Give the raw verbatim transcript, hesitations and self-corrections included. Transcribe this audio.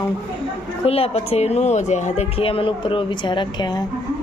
खुला पच्छे नू हो जाए है। देखिए मैंने ऊपर वो बिछा रखा है।